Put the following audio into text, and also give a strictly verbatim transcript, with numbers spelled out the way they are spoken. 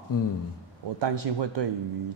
嗯，我担心会对于。